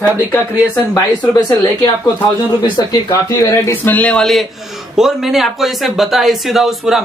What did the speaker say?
Fabric का creation 22 रुपए से लेके आपको 1000 रुपीज तक की काफी वेराइटीज मिलने वाली है। और मैंने आपको जैसे बताया, सिद्ध हाउस पूरा।